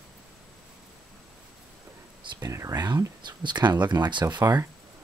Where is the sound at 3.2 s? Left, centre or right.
Right.